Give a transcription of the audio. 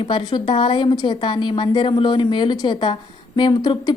పరిశుద్ధాలయము చేత, నీ మందిరములోని మేలు చేత మేము తృప్తి.